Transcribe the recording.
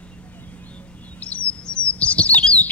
(no speech)